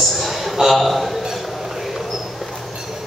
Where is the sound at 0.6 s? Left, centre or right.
Centre.